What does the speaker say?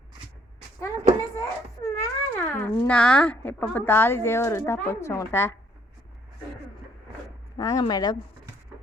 எனக்கு இந்த செருப்பு வேணாம். என்ன எப்போ பார்த்தாலும் இதே ஒரு இதாக போச்சு உங்கள்கிட்ட. வாங்க மேடம்.